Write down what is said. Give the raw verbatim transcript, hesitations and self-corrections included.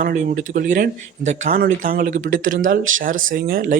காணொலியை முடித்துக்கொள்கிறேன். இந்த காணொளி தாங்களுக்கு பிடித்திருந்தால் ஷேர் செய்யுங்க, லைக்.